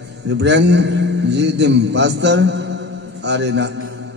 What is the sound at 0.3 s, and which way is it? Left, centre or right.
A man's voice, right.